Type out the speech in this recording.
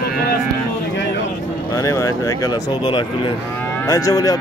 Mana shu akalar savdolashib turgan. Qancha bo'lyapti?